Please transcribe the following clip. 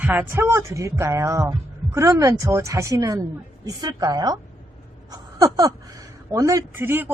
다 채워드릴까요? 그러면 저 자신은 있을까요? 오늘 드리고.